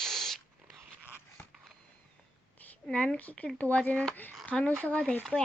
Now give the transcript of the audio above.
나는 키키를 도와주는 간호사가 될 거야.